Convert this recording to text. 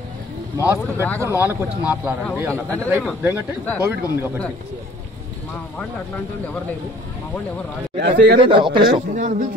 Mask పెట్టుకుని లోనకి వచ్చి మాట్లాడండి అన్నారు. అంటే రైట్, ఎందుకంటే కోవిడ్ ఉంది కాబట్టి. మా వాళ్ళు అట్లాంటి వాళ్ళు ఎవరు లేరు, మా వాళ్ళు ఎవరు రాలేదు. ఒక్క నిమిషం.